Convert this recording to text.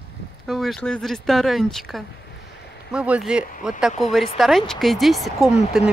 Вышла из ресторанчика. Мы возле вот такого ресторанчика, и здесь комнаты.